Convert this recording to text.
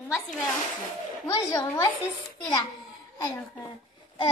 Moi c'est Valentine. Bonjour, moi c'est Stella. Alors,